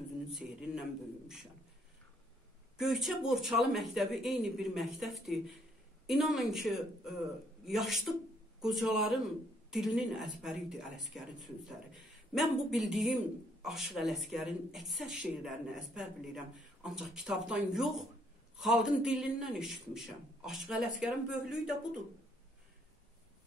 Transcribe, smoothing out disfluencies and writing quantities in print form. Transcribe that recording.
Sözünün sehrindən böyümüşəm. Göyçə Borçalı məktəbi eyni bir məktəbdir. İnanın ki, yaşlı qocaların dilinin əzbəri idi Ələsgərin sözləri. Mən bu bildiyim Aşıq Ələsgərin əksər şeirlərini əzbər bilirəm. Ancaq kitabdan yox, xalqın dilindən eşitmişəm. Aşıq Ələsgərin böyüklüyü də budur.